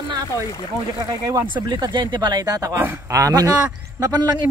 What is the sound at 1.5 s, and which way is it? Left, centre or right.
Speech, right.